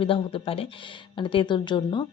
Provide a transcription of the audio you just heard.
হতে পারে, মানে তেতোর জন্য।